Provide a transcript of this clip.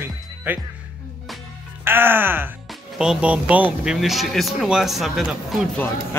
Right? Ah! Boom, boom, boom. Bienvenue chez. It's been a while since I've done a food vlog.